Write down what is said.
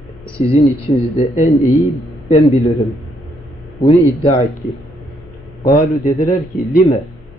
Sizin içinizde en iyi ben bilirim. Bunu iddia etti. Galu dediler ki lime?